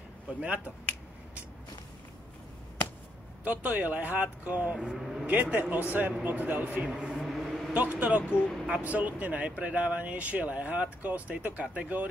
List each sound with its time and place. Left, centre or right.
0.3 s speech: centre
3.4 s speech: right
4.7 s speech: centre
5.2 s speech: right
6.9 s a sound: centre
7.7 s speech: right